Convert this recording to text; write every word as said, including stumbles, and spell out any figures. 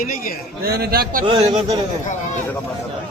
ডাক।